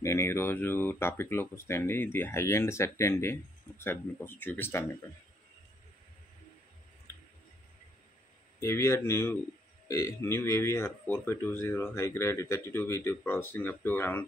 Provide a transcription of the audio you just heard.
నేను ఈరోజు టాపిక్లోకి వస్తే అండి, ఇది high end set అండి. ఒకసారి మీకోసం చూపిస్తాను మీకు. AVR new AVR 4520 high grade 32 bit processing up to 11.